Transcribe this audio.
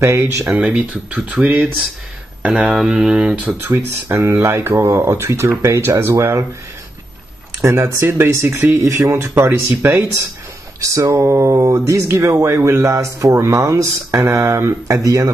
page and maybe to tweet it, and to tweet and like our Twitter page as well. And that's it basically if you want to participate. So this giveaway will last 4 months, and at the end of